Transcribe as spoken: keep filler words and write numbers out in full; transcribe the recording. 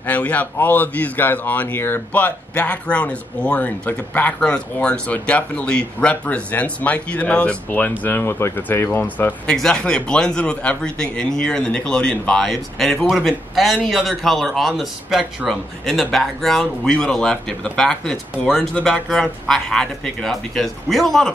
And we have all of these guys on here, but background is orange. Like the background is orange, so it definitely represents Mikey the most. As it blends in with like the table and stuff. Exactly, it blends in with everything in here and the Nickelodeon vibes. And if it would have been any other color on the spectrum in the background, we would have left it. But the fact that it's orange in the background, I had to pick it up because we have a lot of